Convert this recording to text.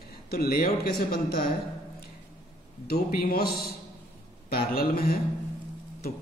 तो लेआउट कैसे बनता है, दो PMOS parallel में है तो।